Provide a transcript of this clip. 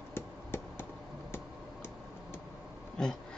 네.